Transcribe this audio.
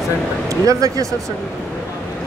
इधर देखिए सर।